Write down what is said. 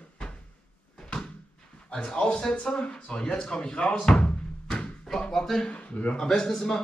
Als Aufsetzer. So, jetzt komme ich raus. Oh, warte. Ja. Am besten ist immer.